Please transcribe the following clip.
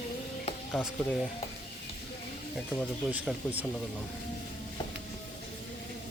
কাজ করে একেবারে পরিষ্কার পরিচ্ছন্ন করলাম।